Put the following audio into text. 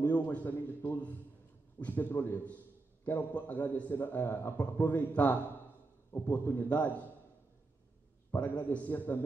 Meu, mas também de todos os petroleiros. Quero agradecer, aproveitar a oportunidade para agradecer também.